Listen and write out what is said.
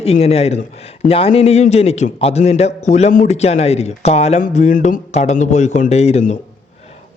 ഇങ്ങനെയായിരുന്നു: ഞാൻ ഇനിയും ജനിക്കും, അത് നിന്റെ കുലം മുടിക്കാനായിരിക്കും. കാലം വീണ്ടും കടന്നുപോയിക്കൊണ്ടേയിരുന്നു.